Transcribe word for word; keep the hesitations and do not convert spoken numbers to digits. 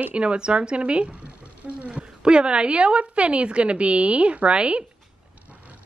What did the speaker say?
You know what Storm's gonna be? Mm-hmm. We have an idea what Finny's gonna be, right?